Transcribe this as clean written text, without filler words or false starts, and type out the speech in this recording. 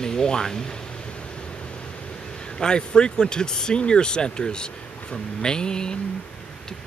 I frequented senior centers from Maine to